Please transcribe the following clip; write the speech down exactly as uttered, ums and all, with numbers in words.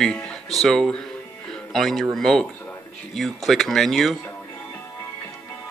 So on your remote, you click menu.